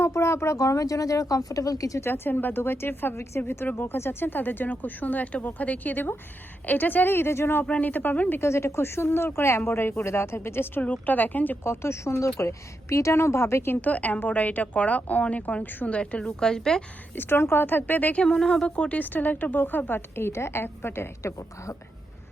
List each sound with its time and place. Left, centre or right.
0.0 s speech: left
2.0 s speech: left
8.4 s speech: left
10.8 s speech: centre
13.8 s speech: centre
17.2 s speech: left